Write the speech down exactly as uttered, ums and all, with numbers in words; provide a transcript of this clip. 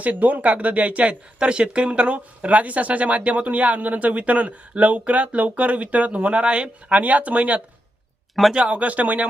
असे दोन कागद द्यायचे आहेत. तर शेतकरी मित्रांनो, राज्य शासनाच्या माध्यमातून या अनुदानाचं वितरण लवकरात लवकर वितरण होणार आहे आणि याच महिन्यात म्हणजे ऑगस्ट महिन्या.